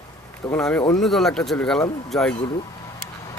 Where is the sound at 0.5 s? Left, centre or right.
Centre.